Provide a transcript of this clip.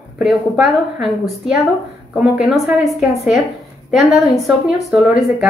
Preocupado, angustiado, como que no sabes qué hacer. Te han dado insomnios, dolores de cabeza.